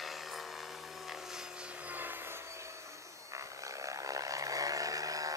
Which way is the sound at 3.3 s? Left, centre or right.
Right.